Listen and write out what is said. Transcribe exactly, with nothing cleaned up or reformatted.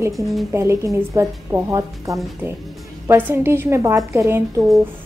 लेकिन पहले की निस्बत बहुत कम थे। परसेंटेज में बात करें तो।